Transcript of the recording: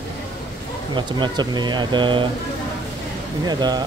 Macam-macam nih, ada ini ada.